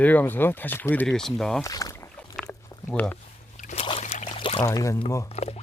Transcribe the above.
내려가면서 다시 보여드리겠습니다. 뭐야? 아, 이건 뭐.